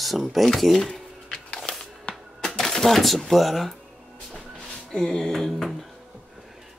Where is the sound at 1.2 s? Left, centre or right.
Left.